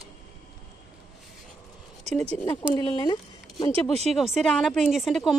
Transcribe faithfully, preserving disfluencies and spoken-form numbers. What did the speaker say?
చిన్న చిన్న కుండీలైనా మంచిగా బుషీగా వస్తాయి. రానప్పుడు ఏం చేస్తాంటే కొమ్మ.